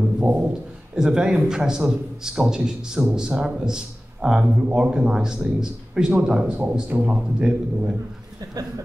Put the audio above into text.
Involved is a very impressive Scottish civil service who organised things, which no doubt is what we still have today, by the way.